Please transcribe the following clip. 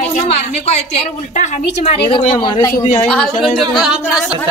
मारने को आए थे। और उल्टा हम ही मारे। हमारे से भी आए।